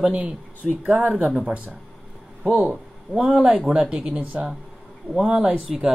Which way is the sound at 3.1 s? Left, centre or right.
Right.